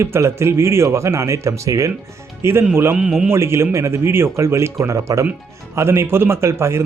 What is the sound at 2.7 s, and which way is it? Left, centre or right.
Speech, right.